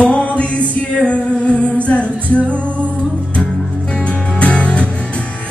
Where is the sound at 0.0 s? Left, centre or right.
Left.